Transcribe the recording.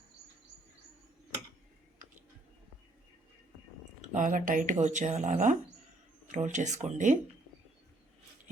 బాగా టైట్గా వచ్చేలాగా రోల్ చేసుకోండి.